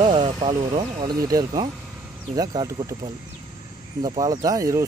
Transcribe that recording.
பால் வரும், வளைஞ்சிக்கிட்டே இருக்கும். இதுதான் காட்டுக்கொட்டு பால். இந்த பாலை தான் 20.